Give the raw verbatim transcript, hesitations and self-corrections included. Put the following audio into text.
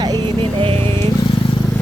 Kainin eh.